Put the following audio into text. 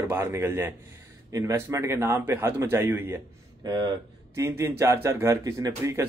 बाहर निकल जाएं। इन्वेस्टमेंट के नाम पे हद मचाई हुई है। तीन तीन चार चार घर किसी ने प्री।